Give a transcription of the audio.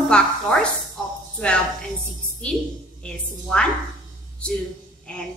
Factors of 12 and 16 is 1, 2, and